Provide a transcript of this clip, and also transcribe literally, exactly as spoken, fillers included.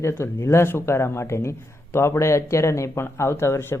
તો લીલા સુકારા માટેની, તો આપણે અત્યારે નહીં પણ આવતા વર્ષે.